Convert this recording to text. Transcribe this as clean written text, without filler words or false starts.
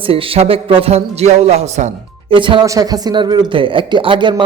সাবেক প্রধান জিয়াউল আহসান। এছাড়াও শেখ হাসিনার বিরুদ্ধে একটি আগের।